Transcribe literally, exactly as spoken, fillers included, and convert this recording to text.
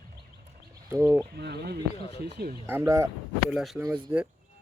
তো আমরা চলে আসলাম আজকে।